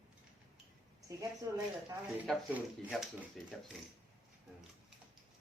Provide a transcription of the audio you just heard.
สี่แคปซูลเลยเหรอคะ สี่แคปซูลสี่แคปซูลสี่แคปซูล